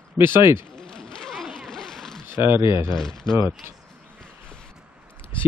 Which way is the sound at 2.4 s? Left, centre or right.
Right.